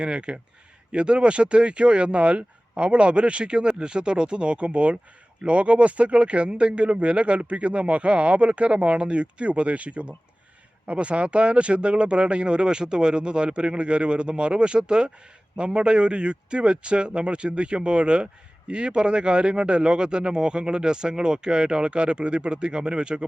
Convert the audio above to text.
ഇങ്ങനെയൊക്കെ. എതിർവശത്തേക്കോ എന്നാൽ അവൾ അഭിലഷിക്കുന്ന ലക്ഷ്യത്തോടൊത്ത് നോക്കുമ്പോൾ ലോകവസ്തുക്കൾക്ക് എന്തെങ്കിലും വില കൽപ്പിക്കുന്ന മഹാ ആപൽക്കരമാണെന്ന് യുക്തി ഉപദേശിക്കുന്നു. അപ്പോൾ സാത്താന്റെ ചിന്തകളും പ്രേരണ ഇങ്ങനെ ഒരു വശത്ത് വരുന്നു, താല്പര്യങ്ങൾ കയറി വരുന്നു. മറുവശത്ത് നമ്മുടെ ഒരു യുക്തി വെച്ച് നമ്മൾ ചിന്തിക്കുമ്പോൾ ഈ പറഞ്ഞ കാര്യങ്ങളുടെ ലോകത്തിന്റെ മോഹങ്ങളും രസങ്ങളും ഒക്കെ ആയിട്ട് ആൾക്കാരെ പ്രീതിപ്പെടുത്തി കമ്പനി വെച്ചൊക്കെ.